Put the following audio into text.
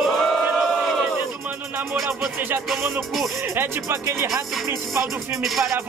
Você não tá entendendo, mano, na moral você já tomou no cu. É tipo aquele rato principal do filme para.